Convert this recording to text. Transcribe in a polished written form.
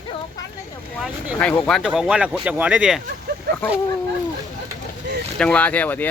6,000 เลย เจ้าของ ให้ 6,000 เจ้าของงัวละ เจ้าของงัวได้ดิ โอ้ จังหวะแท้วะติ